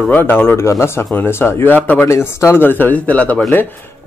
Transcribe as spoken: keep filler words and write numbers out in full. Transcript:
Download गर्न सक्नुहुनेछ। यो app तपाईहरुले इन्स्टल गरिसकेपछि त्यसलाई तपाईहरुले।